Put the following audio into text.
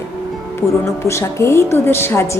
পুরনো পোশাকেই তোদের সাজিয়ে।